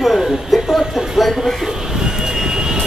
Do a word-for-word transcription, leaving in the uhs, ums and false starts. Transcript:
দেখতে পাচ্ছেন স্লাইড?